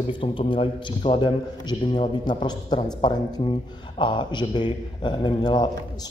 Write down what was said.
By v tomto měla jít příkladem, že by měla být naprosto transparentní a že by neměla